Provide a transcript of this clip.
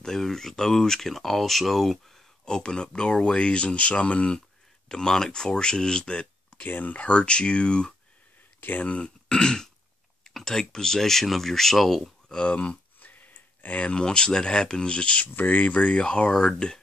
Those can also open up doorways and summon demonic forces that can hurt you, can take possession of your soul. And once that happens, it's very, very hard.